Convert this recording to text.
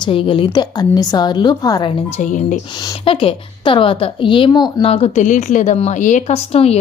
చేయగలిగితే అన్నిసార్లు పారాయణం చేయండి. ఓకే, తర్వాత ఏమో నాకు తెలియట్లేదమ్మా, ఏ కష్టం.